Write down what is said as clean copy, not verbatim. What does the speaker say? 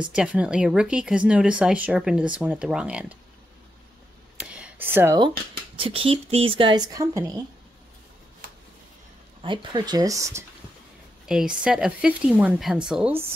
Definitely a rookie, because notice I sharpened this one at the wrong end. So, to keep these guys company, I purchased a set of 51 pencils.